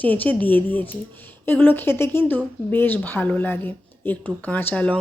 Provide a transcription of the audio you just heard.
চেঁচে দিয়ে দিয়েছি। এগুলো খেতে কিন্তু বেশ ভালো লাগে। একটু কাঁচা লঙ্কা।